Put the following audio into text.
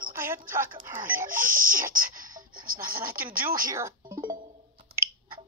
I had Taka. Hurry. Shit! There's nothing I can do here.